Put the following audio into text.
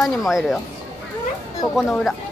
にもいるよ。ここの裏。